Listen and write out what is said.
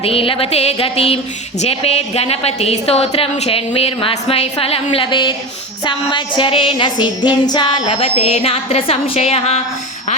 లభతే గతిం. జపేద్ గణపతి స్తోత్రం షణ్మిర్మాస్మై ఫలం లభేత్. సంవత్సరేణ సిద్ధించ లభతే నాత్ర సంశయః.